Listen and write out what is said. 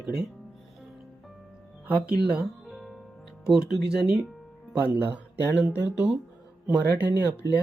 इकडे हा किल्ला पोर्तुगीजांनी बांधला. त्यानंतर तो मराठ्यांनी आपल्या.